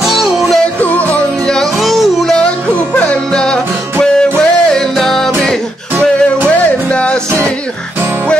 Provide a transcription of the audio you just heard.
Unakuonya, unakupenda, wewe nami, wewe nasi.